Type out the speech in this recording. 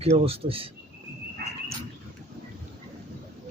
কি অবস্থা হইছে।